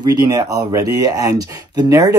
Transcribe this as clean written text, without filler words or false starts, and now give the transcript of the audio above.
Reading it already, and the narrative